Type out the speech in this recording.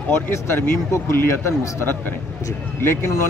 और इस तरमीम को कुल्लियतन मुस्तरद करें। लेकिन उन्होंने।